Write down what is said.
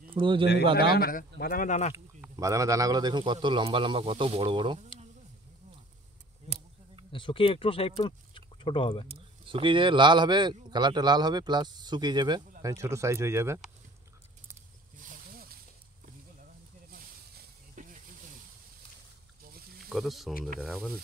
পুরো জমি বাদাম, বাদামের দানা, বাদামের দানাগুলো দেখুন কত লম্বা লম্বা, কত বড় বড়। শুকিয়ে একটু একটু ছোট হবে, শুকিয়ে যায় লাল হবে, কালারটা লাল হবে, প্লাস শুকিয়ে যাবে, ছোট সাইজ হয়ে যাবে। কত সুন্দর দেখা।